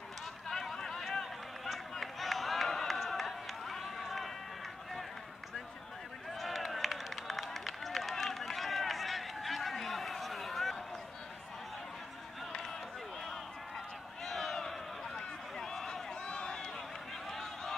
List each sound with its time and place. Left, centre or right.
0.5 s run: centre
6.4 s run: centre
14.2 s run: centre
17.3 s a sound: centre